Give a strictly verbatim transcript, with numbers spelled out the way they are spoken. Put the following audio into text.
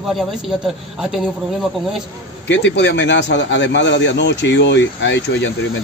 Varias veces ya te, ha tenido problemas con eso. ¿Qué tipo de amenaza, además de la de anoche y hoy, ha hecho ella anteriormente?